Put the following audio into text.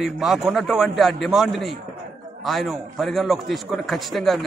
మాకున్నటువంటి ఆ డిమాండ్ని ఆయన పరిగణలోకి తీసుకొని ఖచ్చితంగా.